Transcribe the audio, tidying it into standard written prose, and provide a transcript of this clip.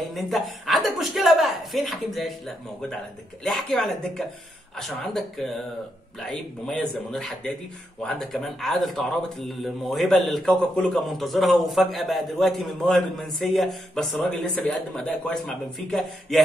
ان انت عندك مشكلة بقى، فين حكيم زياش؟ لا موجود على الدكة. ليه حكيم على الدكة؟ عشان عندك لعيب مميز زي منير حدادي، وعندك كمان عادل تاعرابت الموهبة اللي الكوكب كله كان منتظرها، وفجأة بقى دلوقتي من المواهب المنسيه، بس الراجل لسه بيقدم أداء كويس مع بنفيكا. يا.